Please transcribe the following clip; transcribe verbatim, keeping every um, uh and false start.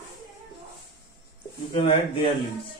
You can add their leaves.